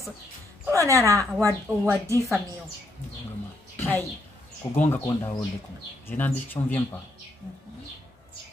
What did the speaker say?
Ko ɗon ara on waddi famille on. Gonga ma. Ayi. Ko gonga ko wonɗa wolde kon. Je n'en disconviens pas.